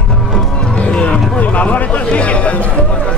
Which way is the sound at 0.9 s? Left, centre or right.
Left.